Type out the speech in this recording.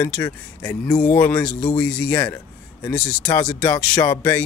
Center in New Orleans, Louisiana. And this is Tazadaq Shah Bey.